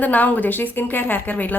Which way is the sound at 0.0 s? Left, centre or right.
Left.